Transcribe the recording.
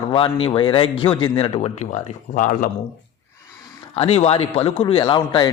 సర్వాన్ని వైరాగ్యం చెందినటువంటి వాళ్ళము అని వారి పలుకులు ఎలా ఉంటాయి.